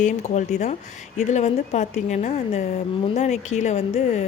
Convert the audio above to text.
Quality தான். இதில் வந்து பார்த்திங்கன்னா அந்த முந்தானை கீழே வந்து.